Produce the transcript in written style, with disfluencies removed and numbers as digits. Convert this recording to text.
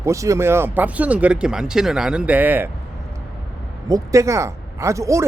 보시면 밥수는 그렇게 많지는 않은데 목대가 아주 오래.